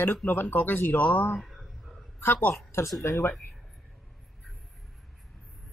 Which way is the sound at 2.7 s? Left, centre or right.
Left.